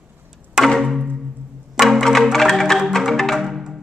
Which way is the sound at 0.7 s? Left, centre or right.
Centre.